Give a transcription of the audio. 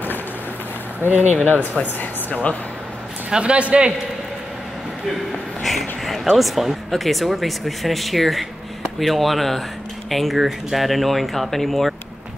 We didn't even know this place is still up. Have a nice day. That was fun. Okay, so we're basically finished here. We don't want to anger that annoying cop anymore.